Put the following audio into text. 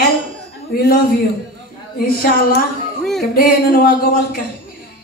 We love you, insha Allah. Gabdhaheennana waa gobolka.